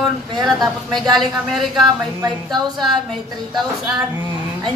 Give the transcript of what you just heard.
Pera, tapos may galing Amerika, may 5,000, may 3,000.